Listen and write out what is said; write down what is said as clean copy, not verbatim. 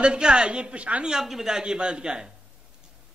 क्या है? ये पेशानी आपकी बताएगी इबादत क्या है।